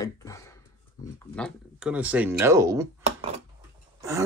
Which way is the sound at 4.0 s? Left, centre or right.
Centre.